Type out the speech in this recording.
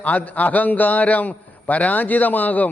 അഹങ്കാരം പരാജിതമാകും.